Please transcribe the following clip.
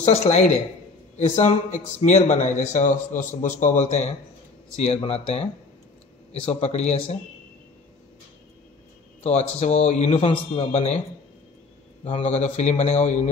दूसरा स्लाइड है, इसे हम एक स्मीयर बनाए, जैसे उसको बोलते हैं सीयर बनाते हैं। इसको पकड़िए ऐसे, तो अच्छे से वो यूनिफॉर्म बने, तो हम लोग का जो फिल्म बनेगा वो।